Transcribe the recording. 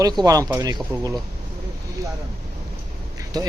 পরে খুব আরাম পাবেন এই কাপড়গুলো। তো।